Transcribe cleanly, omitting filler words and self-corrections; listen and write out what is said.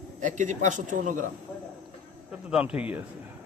1 KG 554 গ্রাম। তো দাম ঠিকই আছে।